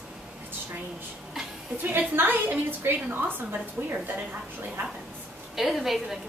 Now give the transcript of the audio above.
It's strange. It's weird. It's nice. I mean, it's great and awesome, but it's weird that it actually happens. It is amazing that